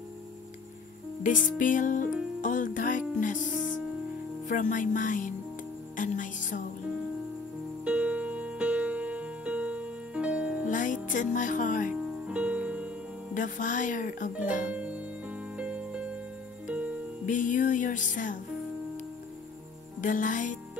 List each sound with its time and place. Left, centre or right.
1.2 s speech: left
2.4 s music: left
4.5 s speech: left
5.9 s music: left
7.8 s music: centre
10.7 s music: left
11.9 s music: centre
13.3 s speech: left
14.7 s music: centre
17.3 s music: left
20.0 s speech: left